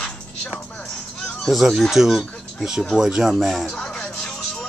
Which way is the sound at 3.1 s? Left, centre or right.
Centre.